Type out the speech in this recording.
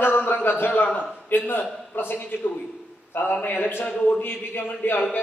പഞ്ചതന്ത്രം കഥകളാണ് എന്ന് പ്രസംഗിച്ചിട്ട് പോയി. സാധാരണ ഇലക്ഷനൊക്കെ വോട്ട് ചെയ്യിപ്പിക്കാൻ വേണ്ടി ആൾക്കാർ.